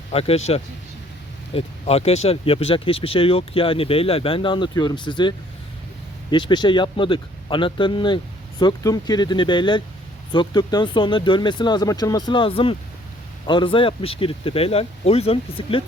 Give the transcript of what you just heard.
Arkadaşlar. Evet arkadaşlar, yapacak hiçbir şey yok yani beyler, ben de anlatıyorum size. Hiçbir şey yapmadık. Anahtarını söktüm, kilidini beyler. Söktükten sonra dönmesi lazım, açılması lazım. Arıza yapmış kilitte beyler. O yüzden bisiklet.